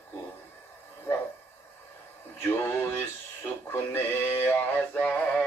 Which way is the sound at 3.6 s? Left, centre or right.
Left.